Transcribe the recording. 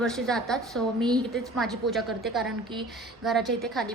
दरवर्षी जातात. सो मी इथेच माझी पूजा करते, कारण की घराच्या इथे खाली.